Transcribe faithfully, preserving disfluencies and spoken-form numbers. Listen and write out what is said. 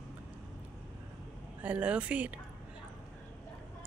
I love it.